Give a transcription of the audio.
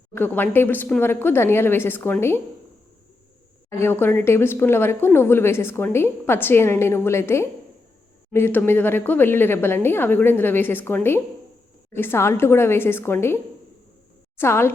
ఒక 1 table spoon వరకు ధనియాలు వేసేసుకోండి. అలాగే ఒక 2 టేబుల్ స్పూన్ల వరకు నువ్వులు వేసేసుకోండి. పచ్చియేనండి నువ్వులైతే. 8-9 వరకు వెల్లుల్లి రెబ్బలండి, అవి కూడా ఇందులో వేసేసుకోండి. సాల్ట్ కూడా వేసేసుకోండి. సాల్ట్.